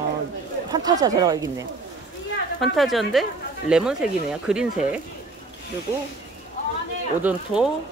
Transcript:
판타지아 자라가 여기 있네요. 판타지아인데 레몬색이네요. 그린색. 그리고 오돈토.